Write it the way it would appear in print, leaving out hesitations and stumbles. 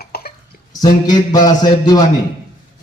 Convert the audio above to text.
संकेत Balasaheb दिवाने.